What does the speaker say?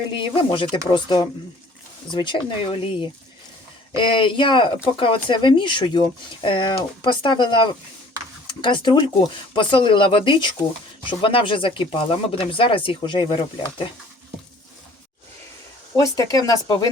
Олії. Ви можете просто звичайної олії. Я поки оце вимішую, поставила каструльку, посолила водичку, щоб вона вже закипала. Ми будемо зараз їх вже і виробляти. Ось таке в нас повинно.